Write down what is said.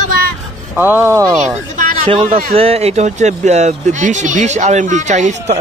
সে বলতেছে এটা হচ্ছে 20 RMB Chinese.